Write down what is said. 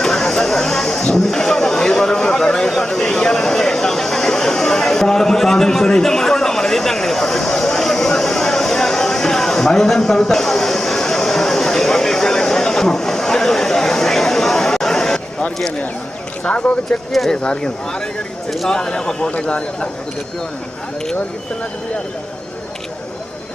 కామేశ్వరి, మైదం కవిత. ఒక చెక్. ఒక ఫోటో చాలు ఇట్లా ఒక చెక్. ఎవరికి ఇస్తున్నట్టు తీయాలి.